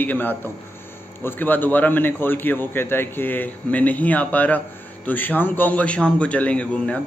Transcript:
है मैं आता हूँ। उसके बाद दोबारा मैंने कॉल किया, वो कहता है कि मैं नहीं आ पा रहा, तो शाम को आऊँगा, शाम को चलेंगे घूमने। अब।